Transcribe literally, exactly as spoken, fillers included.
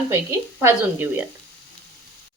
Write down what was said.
पैकी भाजून घेऊयात.